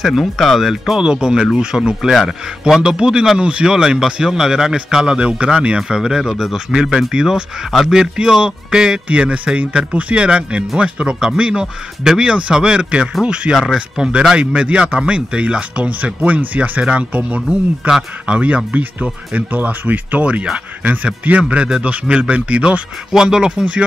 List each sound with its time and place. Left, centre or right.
0.0 s speech: centre